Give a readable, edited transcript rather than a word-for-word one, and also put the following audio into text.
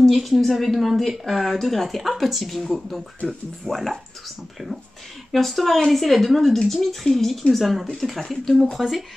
Qui nous avait demandé de gratter un petit bingo, donc le voilà tout simplement. Et ensuite on va réaliser la demande de Dimitri V qui nous a demandé de gratter deux mots croisés.